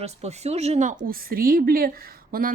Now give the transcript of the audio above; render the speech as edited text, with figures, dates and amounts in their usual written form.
Розповсюджена у сріблі. Вона